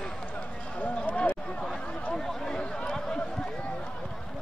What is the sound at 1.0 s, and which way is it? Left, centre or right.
Run, left.